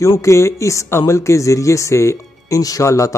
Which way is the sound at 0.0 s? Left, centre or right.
Left.